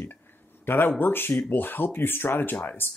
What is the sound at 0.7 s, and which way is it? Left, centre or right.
Speech, left.